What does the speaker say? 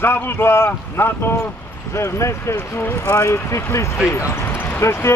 Zabudla na to, že v meste sú aj cyklisti. Cez tie